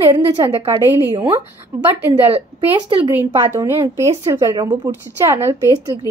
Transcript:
இருந்துச்சு அந்த கடையிலையும். பட் இந்த பேஸ்டல் க்ரீன் பார்த்தோன்னே எனக்கு பேஸ்டல் கலர் ரொம்ப பிடிச்சிச்சு. அதனால பேஸ்டல் க்ரீன்.